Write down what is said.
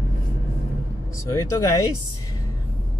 So ito guys.